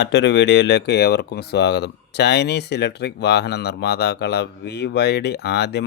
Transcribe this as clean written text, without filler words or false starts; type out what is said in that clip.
മറ്റൊരു വീഡിയോയിലേക്ക് ഏവർക്കും സ്വാഗതം. ചൈനീസ് ഇലക്ട്രിക് വാഹന നിർമ്മാതാക്കളായ BYD.